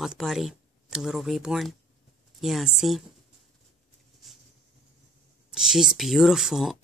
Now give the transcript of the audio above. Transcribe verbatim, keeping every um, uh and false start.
Body, the little reborn. Yeah, see? She's beautiful.